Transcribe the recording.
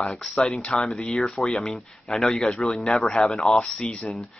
Exciting time of the year for you. I mean, I know you guys really never have an off season.